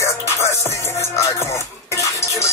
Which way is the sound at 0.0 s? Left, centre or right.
Left.